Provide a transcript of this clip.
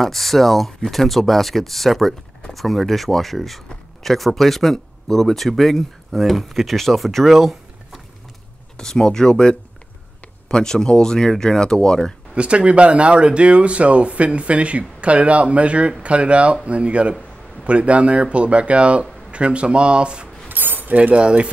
Not sell utensil baskets separate from their dishwashers. Check for placement, a little bit too big, and then get yourself a drill, the small drill bit, punch some holes in here to drain out the water. This took me about an hour to do, so fit and finish, you cut it out, measure it, cut it out, and then you got to put it down there, pull it back out, trim some off. They